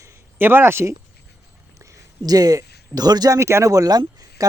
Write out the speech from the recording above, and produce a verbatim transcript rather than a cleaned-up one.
এবার আসি যে ধৈর্য আমি কেন বললাম।